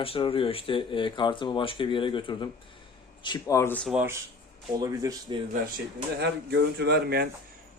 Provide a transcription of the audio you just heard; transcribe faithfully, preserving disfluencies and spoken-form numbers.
Arkadaşlar arıyor işte, e, kartımı başka bir yere götürdüm. Çip arızası var olabilir dediler şeklinde. Her görüntü vermeyen